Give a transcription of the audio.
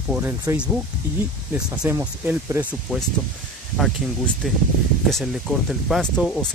por el Facebook y les hacemos el presupuesto a quien guste que se le corte el pasto o se